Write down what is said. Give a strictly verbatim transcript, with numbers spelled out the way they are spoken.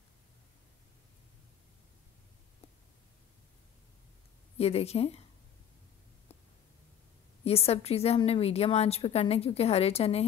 ये देखें, ये सब चीज़ें हमने मीडियम आंच पे करना है क्योंकि हरे चने हैं।